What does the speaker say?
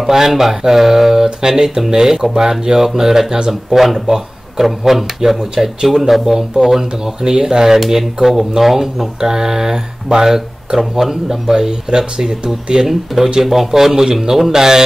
បានបាទថ្ងៃនេះទំនេរក៏បានយកនៅរចនាសម្ព័ន្ធរបស់ក្រុមហ៊ុនយកមកចែកជូនដល់បងប្អូនទាំងអស់គ្នាដែលមានគោលបំណងក្នុងការបើកក្រុមហ៊ុនដើម្បីរកស៊ីទទួលទានដូចជាបងប្អូនមួយចំនួនដែល។